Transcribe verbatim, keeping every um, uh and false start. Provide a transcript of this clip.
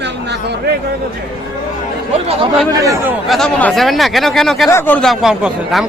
বেচাবেন না কেন? কেন কেন? গরু দাম কম করছে। দাম।